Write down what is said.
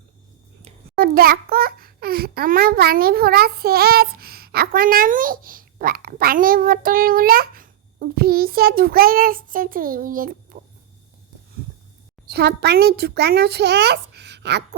তো দেখো, আমার পানি ভরা শেষ। এখন আমি পানির বোতলগুলো ফ্রিজে ঢুকাই যাচ্ছে। সব পানি ঢুকানো শেষ। এখন।